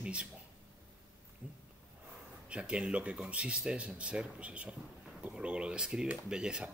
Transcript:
Mismo. O sea, que en lo que consiste es en ser, pues eso, como luego lo describe, belleza.